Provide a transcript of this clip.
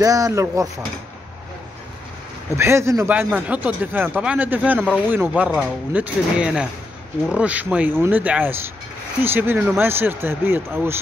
للغرفة، بحيث انه بعد ما نحط الدفان، طبعا الدفان مروينه برا وندفن هنا ونرش مي وندعس في سبيل انه ما يصير تهبيط أو.